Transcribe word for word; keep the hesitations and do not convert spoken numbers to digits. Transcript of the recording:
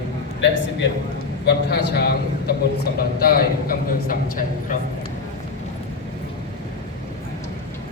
และ สิบเอ็ด วัดท่าช้าง ตำบลสำราญใต้ อำเภอสามชัยครับ